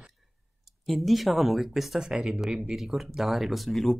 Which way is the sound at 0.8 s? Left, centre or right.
Centre.